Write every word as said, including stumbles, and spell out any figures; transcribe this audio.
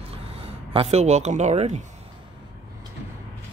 I feel welcomed already.